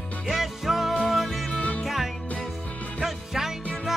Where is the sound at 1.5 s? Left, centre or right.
Left.